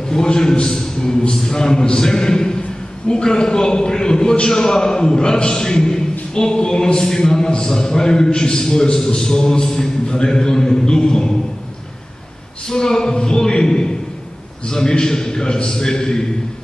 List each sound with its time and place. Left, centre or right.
0.1 s a man's voice: centre
12.6 s a man's voice: centre